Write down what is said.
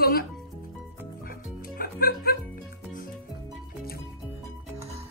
Á.